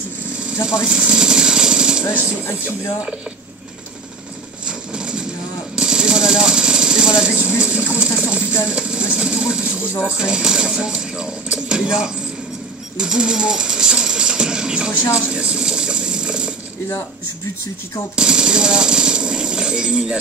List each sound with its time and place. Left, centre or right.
0.8 s jackhammer: centre
2.1 s speech: right
4.6 s horse: centre
5.8 s vehicle: centre
8.0 s a sound: centre
10.1 s speech: centre
15.3 s a sound: centre
18.1 s speech: centre